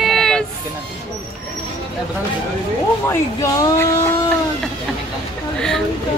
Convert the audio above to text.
Oh my God!